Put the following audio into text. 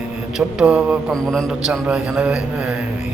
ছোট্ট কম্পোনেন্ট হচ্ছে আমরা এখানে।